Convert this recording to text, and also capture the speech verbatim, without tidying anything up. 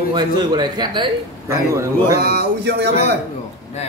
Ngoài chơi của này khét đấy. Khét luôn. Uống rượu em ơi.